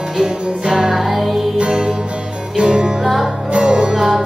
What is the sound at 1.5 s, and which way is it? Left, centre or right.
Music, right.